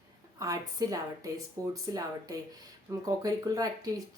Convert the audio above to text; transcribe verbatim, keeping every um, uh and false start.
ആർട്സിലാവട്ടെ, സ്പോർട്സിലാവട്ടെ, co curricular activity.